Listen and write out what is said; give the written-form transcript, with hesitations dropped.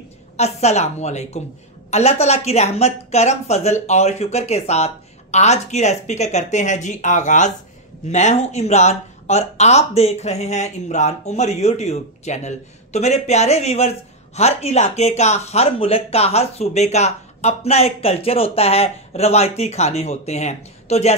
अस्सलामुअलैकुम। अल्लाह ताला की रहमत, करम, फजल और शुक्र के साथ आज की रेसिपी का करते हैं जी आगाज़। मैं हूं इमरान और आप देख रहे हैं इमरान उमर यूट्यूब चैनल। तो मेरे प्यारे व्यूअर्स, हर इलाके का, हर मुल्क का, हर सूबे का अपना एक कल्चर होता है, रवायती खाने होते हैं। तो जैसे